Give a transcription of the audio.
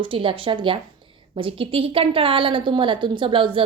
गोष्टी लक्षात घ्या. म्हणजे कितीही कंटाळा आला ना तुम्हाला, तुमचा ब्लाऊज.